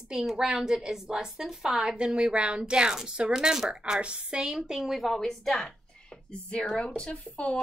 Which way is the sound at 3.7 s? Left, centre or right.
Right.